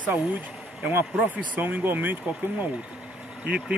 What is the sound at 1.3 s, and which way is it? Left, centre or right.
Speech, right.